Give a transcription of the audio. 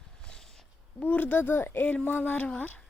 Burada da elmalar var.